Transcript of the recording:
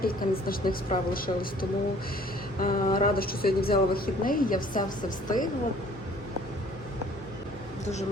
Кілька незначних справ лишилось, тому рада, що сьогодні взяла вихідний, я все-все встигла. Дуже.